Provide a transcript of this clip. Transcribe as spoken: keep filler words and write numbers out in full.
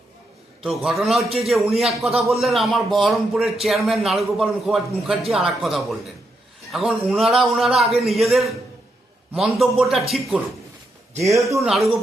তো ঘটনা হচ্ছে যে উনি এক কথা বললেন, আমার বহরমপুরের চেয়ারম্যান নাড়ুগোপাল মুখার্জি আর এক কথা বললেন। এখন ওনারা ওনারা আগে নিজেদের মন্তব্যটা ঠিক করুক। যেহেতু নাড়ুগোপাল।